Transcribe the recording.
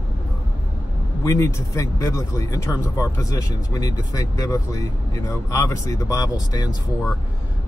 We need to think biblically in terms of our positions. We need to think biblically. You know, obviously the Bible stands for